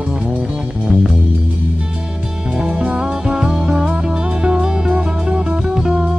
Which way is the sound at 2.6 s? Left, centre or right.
Centre.